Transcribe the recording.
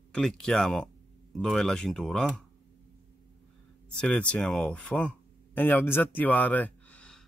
Clicchiamo dove è la cintura, selezioniamo off e andiamo a disattivare.